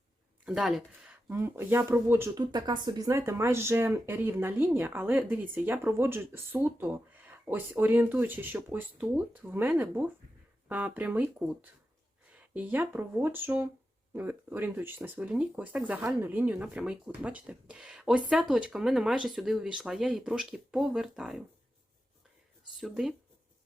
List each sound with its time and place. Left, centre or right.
0.4 s speech: centre
1.3 s speech: right
2.5 s speech: right
3.1 s speech: right; by 21.4 s centre
22.8 s speech: centre